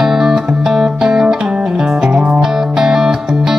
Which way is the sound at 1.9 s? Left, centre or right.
Right.